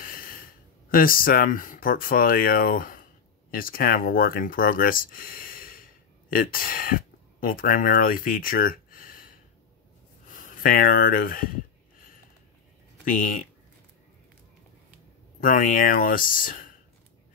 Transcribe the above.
This portfolio is kind of a work in progress. It will primarily feature fan art of the Brony Alice.